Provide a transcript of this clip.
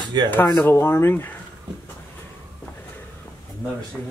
Yeah, kind of alarming. I've never seen